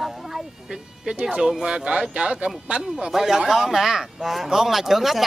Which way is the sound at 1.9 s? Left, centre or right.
Right.